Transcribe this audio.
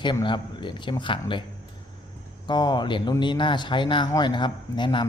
เข้มนะครับ เหรียญเข้มขังเลย ก็เหรียญรุ่นนี้น่าใช้น่าห้อยนะครับ แนะนำ